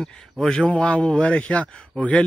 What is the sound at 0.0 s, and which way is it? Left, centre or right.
Speech, centre.